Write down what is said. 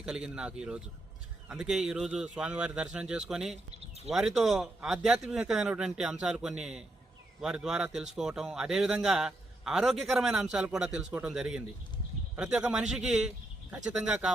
కలిగింది నాకు ఈరోజు. అందుకే ఈరోజు స్వామివారి దర్శనం చేసుకొని వారితో ఆధ్యాత్మికమైనటువంటి అంశాలు కొన్ని వారి ద్వారా తెలుసుకోవటం, అదేవిధంగా ఆరోగ్యకరమైన అంశాలు కూడా తెలుసుకోవటం జరిగింది. ప్రతి ఒక్క మనిషికి ఖచ్చితంగా.